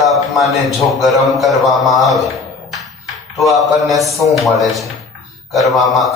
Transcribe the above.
તાપમાને જો ગરમ કરવામાં આવે તો આપણને શું મળે છે? કરવામાં.